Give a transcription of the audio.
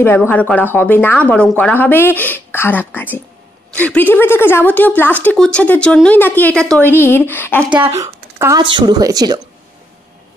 ব্যবহার করা হবে না, বরং করা হবে খারাপ কাজে। পৃথিবী থেকে যাবতীয় প্লাস্টিক উচ্ছেদের জন্যই নাকি এটা তৈরির একটা কাজ শুরু হয়েছিল।